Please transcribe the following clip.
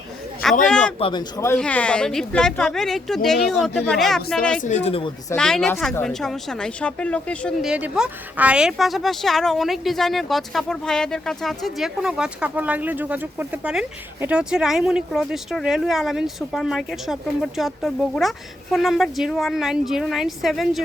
সবাই নক পাবেন, সবাই উত্তর পাবেন, কিন্তু রিপ্লাই পাবেন, একটু দেরি হতে পারে, আপনারা একটু লাইনে থাকবেন, সমস্যা নাই। শপের লোকেশন দিয়ে দেবো। আর এর পাশাপাশি আরো অনেক ডিজাইনের গজ কাপড় ভাইয়াদের কাছে আছে, যে কোনো গজ কাপড় লাগলে যোগাযোগ করতে পারেন। এটা হচ্ছে Rahimoni cloth store, railway Alamin super market, shop number 74, Bogura. Phone number 0190970।